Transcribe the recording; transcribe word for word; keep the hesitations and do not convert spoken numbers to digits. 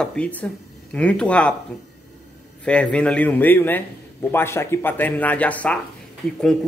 Pizza muito rápido, fervendo ali no meio, né? Vou baixar aqui para terminar de assar e concluir.